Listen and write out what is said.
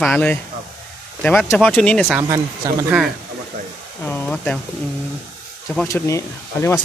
ฝาเลย ครับ แต่ว่าเฉพาะชุดนี้เนี่ย3,000 3,500 เอามาใส่ อ๋อแต่ เฉพาะชุดนี้เขาเรียกว่า